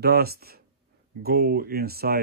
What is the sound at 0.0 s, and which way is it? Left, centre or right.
Speech, right.